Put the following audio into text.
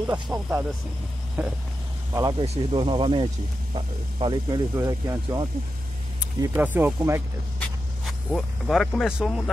Tudo asfaltado assim. Falar com esses dois novamente. Falei com eles dois aqui anteontem. E para o senhor, como é que... Agora começou a mudar.